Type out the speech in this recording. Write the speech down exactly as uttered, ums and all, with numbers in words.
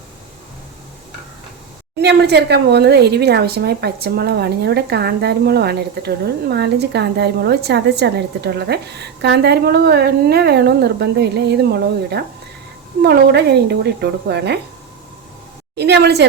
ഇനി നമ്മൾ ചേർക്കാൻ പോകുന്നത് എരിവിനാവശ്യമായ പച്ചമുളകാണ്. ഞാനിവിടെ കാന്താരിമുളകാണ് എടുത്തിട്ടുള്ളത്. നാലഞ്ച് കാന്താരിമുളക് ചതച്ചാണ് എടുത്തിട്ടുള്ളത്. കാന്താരിമുളക് തന്നെ വേണമെന്ന് നിർബന്ധമില്ല, ഏത് മുളകും ഇടാം. മുളക് കൂടെ ഞാൻ ഇതിന്റെ കൂടെ ഇട്ട് കൊടുക്കുവാണ്. ഇനി നമ്മൾ ചേർക്കാൻ